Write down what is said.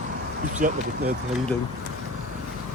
Hiçbir şey yapmadık. Evet, hadi gidelim.